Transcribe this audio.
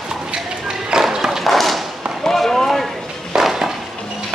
Short.